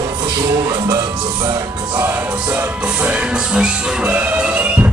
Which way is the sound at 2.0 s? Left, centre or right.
Right.